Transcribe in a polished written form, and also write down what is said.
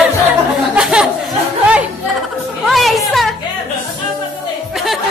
Hoy! Hoy, isa!